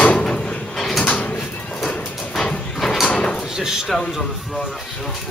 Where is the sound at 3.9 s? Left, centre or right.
Centre.